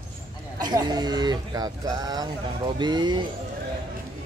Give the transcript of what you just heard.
Ih, Kakang, Kang Robi.